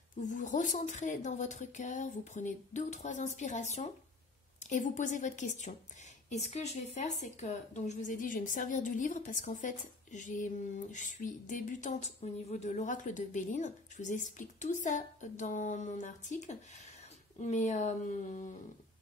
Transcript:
Vous vous recentrez dans votre cœur, vous prenez 2 ou 3 inspirations et vous posez votre question. Et ce que je vais faire, c'est que, donc je vous ai dit, je vais me servir du livre parce qu'en fait, je suis débutante au niveau de l'oracle de Belline. Je vous explique tout ça dans mon article. Mais